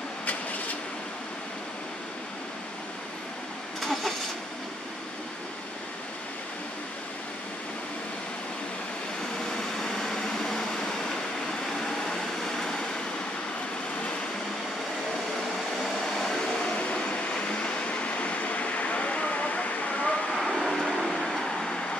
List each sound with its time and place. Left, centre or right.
3.8 s vehicle: centre
9.5 s vehicle: centre
12.1 s a sound: centre
15.8 s vehicle: centre; by 20.2 s left
20.3 s vehicle: centre
21.5 s vehicle: centre